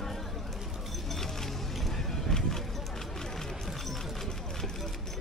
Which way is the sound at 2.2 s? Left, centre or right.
Centre.